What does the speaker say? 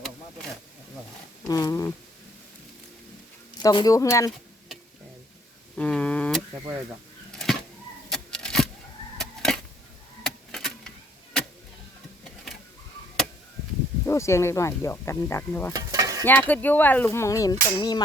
ออกมาบ่ได้ อืม ต้องอยู่เฮือน แม่น อืม แต่บ่ได้ดอก ดูเสียงเล็กน้อยหยอกกันดักนะว่าย่าคิดอยู่ว่าหลุมหมองนี้มันต้องมี